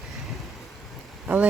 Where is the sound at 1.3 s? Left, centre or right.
Right.